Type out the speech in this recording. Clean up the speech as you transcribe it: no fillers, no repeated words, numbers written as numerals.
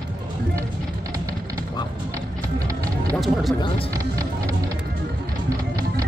Wow. Down 200 just like that.